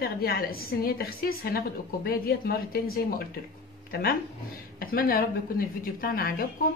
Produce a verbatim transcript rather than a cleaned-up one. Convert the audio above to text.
تاخديها على أساس ان هي تخسيس. هناخد الكوباية ديت مرتين زي ما قلت لكم. تمام. أتمنى يا رب يكون الفيديو بتاعنا عجبكم.